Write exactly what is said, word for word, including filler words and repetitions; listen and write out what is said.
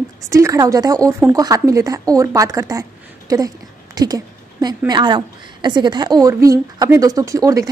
Still खड़ा हो जाता है और फोन को हाथ में लेता है और बात करता है। कहता है ठीक है मैं मैं आ रहा हूँ, ऐसे कहता है। और विंग अपने दोस्तों की ओर देखता है।